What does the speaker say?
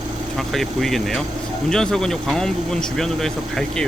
정확하게 보이겠네요. 운전석은 이 광원 부분 주변으로 해서 밝게.